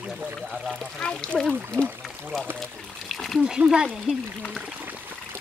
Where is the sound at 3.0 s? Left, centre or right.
Centre.